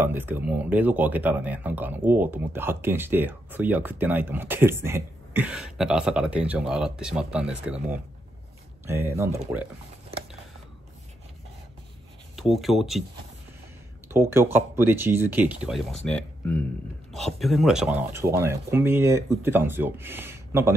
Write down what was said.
たんですけども、冷蔵庫開けたらね、なんかおおと思って発見して、そういや食ってないと思ってですね、なんか朝からテンションが上がってしまったんですけども、なんだろうこれ。東京カップでチーズケーキって書いてますね。うん。800円ぐらいしたかな、ちょっとわかんない。コンビニで売ってたんですよ。なんかね、